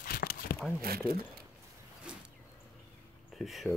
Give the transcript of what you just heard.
I wanted to show